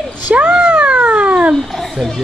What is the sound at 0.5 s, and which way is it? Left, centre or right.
Cat, right.